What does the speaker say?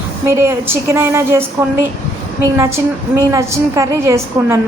మీరు చికెన్ అయినా చేసుకోండి, మీకు నచ్చిన కర్రీ చేసుకోండి.